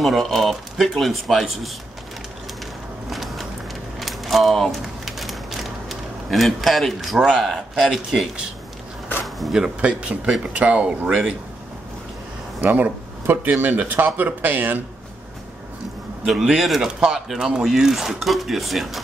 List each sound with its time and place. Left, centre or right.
0.0 s speech: centre
3.1 s a sound: centre
7.3 s speech: centre
9.2 s a sound: centre
9.8 s speech: centre
12.6 s speech: right
16.3 s speech: centre